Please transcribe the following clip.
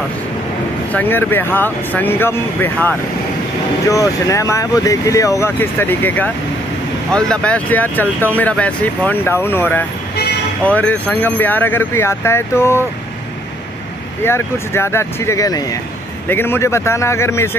संगम विहार जो सिनेमा है वो देख ही लिया होगा किस तरीके का। All the best यार, चलता हूँ, मेरा वैसे ही फ़ोन डाउन हो रहा है। और संगम विहार अगर कोई आता है तो यार कुछ ज़्यादा अच्छी जगह नहीं है, लेकिन मुझे बताना अगर मेरे से।